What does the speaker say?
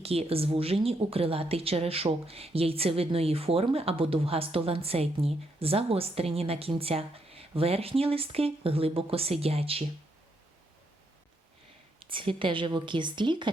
Звужені у крилатий черешок, яйцевидної форми або довгасто-ланцетні, загострені на кінцях, верхні листки глибоко сидячі. Цвіте живокіст.